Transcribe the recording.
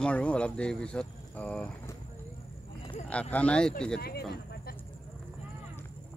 আৰু অলপ দেৰি পিছত, আশা নাই টিকেট পাম।